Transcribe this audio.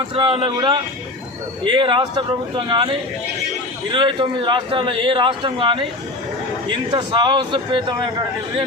సంవత్సరాల్లో కూడా ఏ రాష్ట్ర ప్రభుత్వం కానీ, 29 రాష్ట్రాల్లో ఏ రాష్ట్రం కానీ ఇంత సాహసోపేతమైనటువంటి నిర్ణయం.